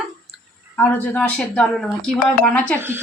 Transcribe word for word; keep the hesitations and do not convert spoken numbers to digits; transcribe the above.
আর হচ্ছে তোমার সেদ্ধ আলু কীভাবে বানাচ্ছে আর কী।